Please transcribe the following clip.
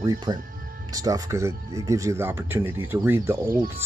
Reprint stuff because it gives you the opportunity to read the old